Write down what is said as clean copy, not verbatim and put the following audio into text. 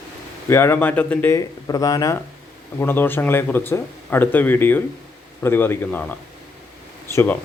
വ്യാഴമാറ്റത്തിന്റെ പ്രധാന ഗുണദോഷങ്ങളെക്കുറിച്ച് അടുത്ത വീഡിയോയിൽ പ്രതിപാദിക്കുന്നതാണ്. ശുഭം.